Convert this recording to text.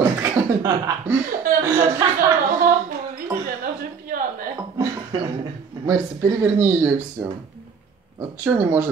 Она облизала лапу, вы видели, она уже пьяная. Мерси, переверни ее и все. Вот что не может.